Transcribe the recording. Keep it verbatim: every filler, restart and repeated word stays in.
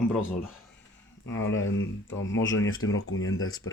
Ambrozol. Ale to może nie w tym roku, nie będę eksperymentował.